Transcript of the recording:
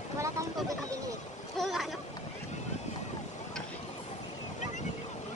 Wala tayong tubig na binili. Oo nga, no?